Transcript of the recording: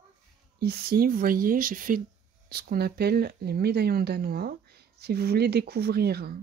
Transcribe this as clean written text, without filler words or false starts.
Ici, vous voyez, j'ai fait ce qu'on appelle les médaillons danois. Si vous voulez découvrir